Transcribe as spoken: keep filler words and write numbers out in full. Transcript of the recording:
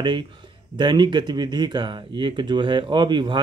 दैनिक गतिविधि का एक जो है अविभाज्य।